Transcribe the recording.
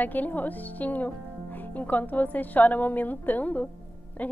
Aquele rostinho enquanto você chora amamentando.